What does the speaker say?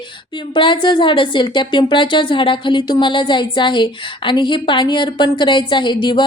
पिंपळाचं झाड असेल त्या पिंपळाच्या झाडाखाली तुम्हाला जायचं आहे आणि हे पाणी अर्पण करायचं आहे, दिवा.